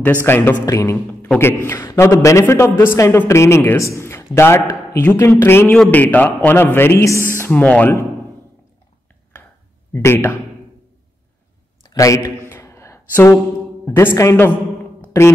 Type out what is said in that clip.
This kind of training. Okay, now the benefit of this kind of training is that you can train your data on a very small data, right? So this kind of training